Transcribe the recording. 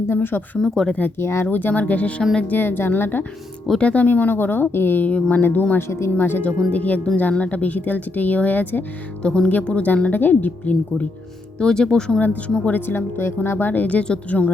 কিন্তু আমি সবসময় করে থাকি। আর ওই যে আমার গ্যাসের সামনের যে জানলাটা, ওইটা তো আমি মনে করো মানে 2 মাসে 3 মাসে যখন দেখি একদম জানলাটা বেশি তেল চিটে ইয়ে হয়ে আছে, তখন গিয়ে পুরো জানলাটাকে ডিপ ক্লিন করি। তো ওই যে পৌষ সংক্রান্তির সময় করেছিলাম, তো এখন আবার এই যে চৈত্র সংক্রান্তি।